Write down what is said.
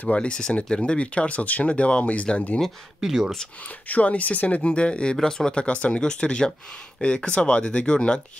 İtibariyle hisse senetlerinde bir kar satışının devamı izlendiğini biliyoruz. Şu an hisse senedinde biraz sonra takaslarını göstereceğim. Kısa vadede görünen